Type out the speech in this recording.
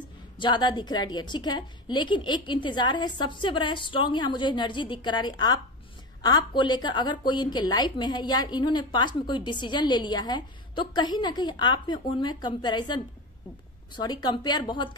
ज्यादा दिख रहा है डियर, ठीक है। लेकिन एक इंतजार है, सबसे बड़ा स्ट्रॉन्ग यहाँ मुझे एनर्जी दिख कर आ रही आपको लेकर। अगर कोई इनके लाइफ में है या इन्होंने पास्ट में कोई डिसीजन ले लिया है तो कहीं ना कहीं आप में उनमें कंपेयर बहुत।